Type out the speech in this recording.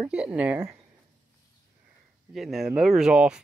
We're getting there. We're getting there. The motor's off.